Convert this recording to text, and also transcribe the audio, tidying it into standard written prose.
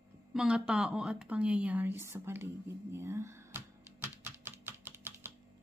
Mga tao at pangyayari sa paligid niya.